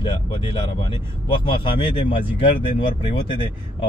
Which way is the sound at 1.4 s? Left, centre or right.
Left.